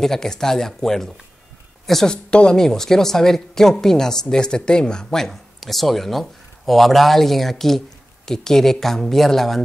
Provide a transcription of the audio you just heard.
Que está de acuerdo. Eso es todo, amigos. Quiero saber qué opinas de este tema. Bueno, es obvio, ¿no? O habrá alguien aquí que quiere cambiar la bandera.